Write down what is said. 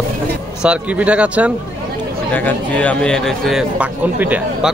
Sir কি পিঠা খাচ্ছেন? পিঠা খাচ্ছি আমি, এটা হচ্ছে পাক্কন পিঠা।